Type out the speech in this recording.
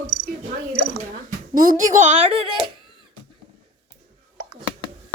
방 이름 뭐야? 무기고 아르레.